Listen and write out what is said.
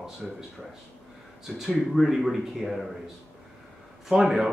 Service stress. So two really, really key areas. Finally, I